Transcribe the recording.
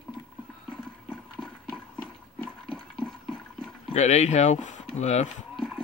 Got 8 health left.